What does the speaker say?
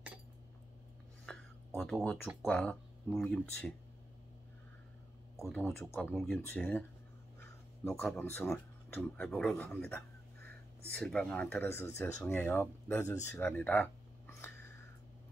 고등어죽과 물김치, 고등어죽과 물김치 녹화 방송을 좀 해보려고 합니다. 실방 안 틀어서 죄송해요. 늦은 시간이라.